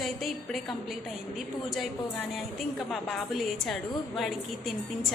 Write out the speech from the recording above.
అయితే ఇప్పుడే కంప్లీట్ అయింది. పూజ అయిపోగానే అయితే ఇంకా మా బాబు లేచాడు, వాడికి తినిపించాను.